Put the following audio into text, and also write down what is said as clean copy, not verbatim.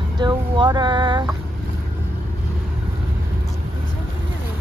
The water.